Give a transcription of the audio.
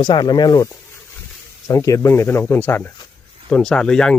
ซาดละแม่นโลด สังเกตเบิ่งนี่พี่น้อง ต้นซาดน่ะ ต้นซาดหรือยาง